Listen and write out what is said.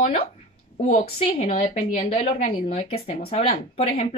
U oxígeno, dependiendo del organismo de que estemos hablando. Por ejemplo,